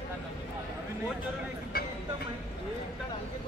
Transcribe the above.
बहुत जरूरी है, क्योंकि इतना डाल के।